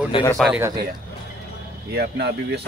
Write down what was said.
नगर पालिका से। ये अपना अभी भी।